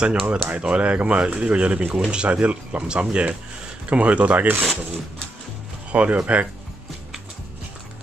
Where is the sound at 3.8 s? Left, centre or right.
Right.